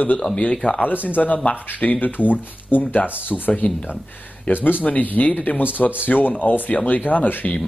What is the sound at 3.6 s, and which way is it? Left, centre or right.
Speech, left.